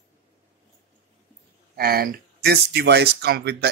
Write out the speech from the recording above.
And this device comes with the